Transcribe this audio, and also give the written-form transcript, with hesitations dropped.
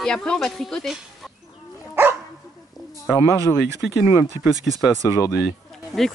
Et après, on va tricoter. Alors Marjorie, expliquez-nous un petit peu ce qui se passe aujourd'hui.